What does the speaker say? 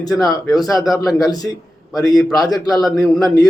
వ్యవసాయదారులను కలిసి మరి ఈ ప్రాజెక్టులలో ఉన్న నీరు.